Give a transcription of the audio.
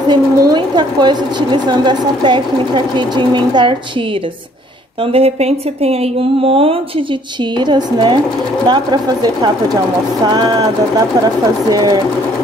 Fazer muita coisa utilizando essa técnica aqui de emendar tiras. Então, de repente, você tem aí um monte de tiras, né? Dá pra fazer capa de almofada, dá para fazer.